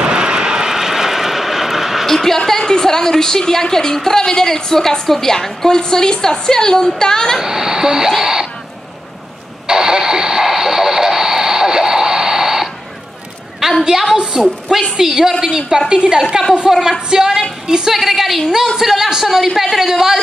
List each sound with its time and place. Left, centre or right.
0.0 s vehicle: right
2.0 s a woman's voice: centre
7.3 s a woman's voice: centre
8.2 s a sound: centre
9.7 s radio: centre
13.6 s a sound: centre
14.3 s a woman's voice: centre
17.9 s a woman's voice: centre